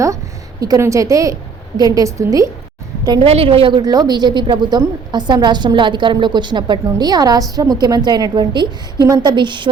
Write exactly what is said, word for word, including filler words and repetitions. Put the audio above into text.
ఇక్కడ నుంచి అయితే గెంటేస్తుంది. రెండు వేల ఇరవై ఒకటిలో బీజేపీ ప్రభుత్వం అస్సాం రాష్ట్రంలో అధికారంలోకి వచ్చినప్పటి నుండి ఆ రాష్ట్ర ముఖ్యమంత్రి అయినటువంటి హిమంత బిశ్వ.